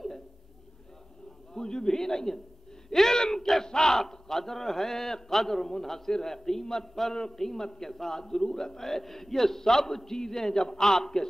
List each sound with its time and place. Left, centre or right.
1.5 s a sound: left
2.9 s a man's voice: centre
4.0 s a man's voice: centre